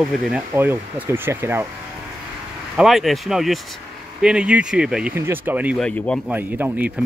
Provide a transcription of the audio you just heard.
Covered in oil. Let's go check it out. I like this, you know, just being a YouTuber, you can just go anywhere you want, like, you don't need permission.